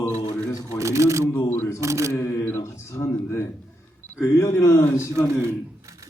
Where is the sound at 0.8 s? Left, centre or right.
Right.